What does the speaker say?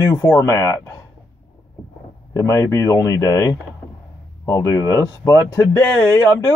New format. It may be the only day I'll do this, but today I'm doing.